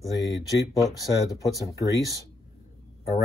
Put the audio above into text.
The Jeep book said to put some grease around.